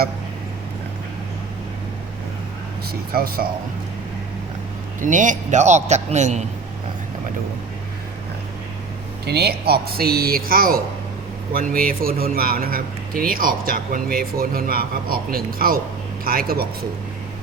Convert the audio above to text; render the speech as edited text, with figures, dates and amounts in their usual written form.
4เข้า 2 ทีนี้เดี๋ยวออกจาก1เดี๋ยวมาดู ทีนี้ออก 4 เข้า one way flow control valve นะครับ ทีนี้ออกจาก one way flow control valve ครับ ออก 1 เข้าท้ายกระบอกสูบ